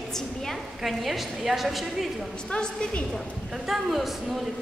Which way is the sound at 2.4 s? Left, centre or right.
Left.